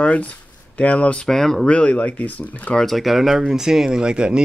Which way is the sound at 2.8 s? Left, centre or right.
Centre.